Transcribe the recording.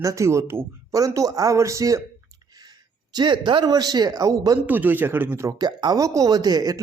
નથી હોતું. પરંતુ આ વર્ષે જે દર વર્ષે આવું બનતું જ હોય છે ખેડૂત મિત્રો, કે આવકો વધે એટલે.